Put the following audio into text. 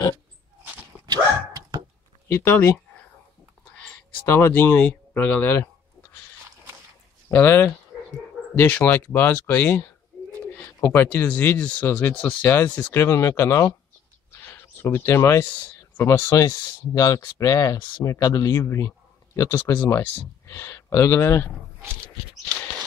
E tá ali, instaladinho aí pra galera. Galera, deixa um like básico aí, compartilhe os vídeos nas suas redes sociais, se inscreva no meu canal para obter mais informações de AliExpress, Mercado Livre e outras coisas mais. Valeu, galera.